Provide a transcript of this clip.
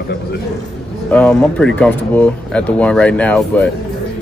That position? I'm pretty comfortable at the one right now, but